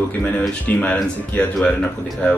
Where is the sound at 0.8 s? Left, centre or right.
Centre.